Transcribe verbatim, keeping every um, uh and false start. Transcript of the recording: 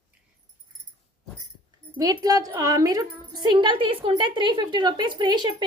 వీటిలో ఆ, మీరు సింగిల్ తీసుకుంటే three fifty rupees free shipping.